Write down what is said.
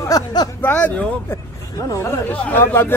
بعد اليوم. أبو عبد.